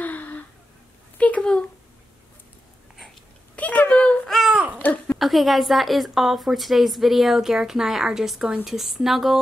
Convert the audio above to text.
Peekaboo. Peekaboo. Okay guys, that is all for today's video. Garrick and I are just going to snuggle.